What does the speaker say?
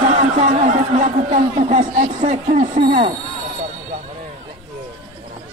Ancang untuk melakukan tugas eksekusinya.